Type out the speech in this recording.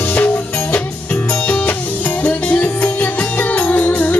Bojo sing.